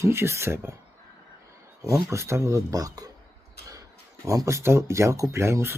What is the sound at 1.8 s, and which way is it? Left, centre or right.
Speech, right.